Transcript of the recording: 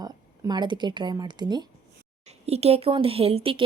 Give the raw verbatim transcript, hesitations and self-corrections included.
ಮಾಡೋದಕ್ಕೆ ಟ್ರೈ ಮಾಡ್ತೀನಿ. ಈ ಕೇಕ್ ಒಂದು ಹೆಲ್ತಿ ಕೇಕ್.